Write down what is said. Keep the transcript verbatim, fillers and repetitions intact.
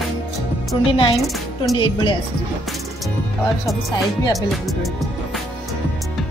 Twenty nine twenty eight ଭଳିଆ ଆସିଯିବ। ଆଉ ସବୁ ସାଇଜ୍ ବି ଆଭେଲେବୁଲ୍ ରହିବ।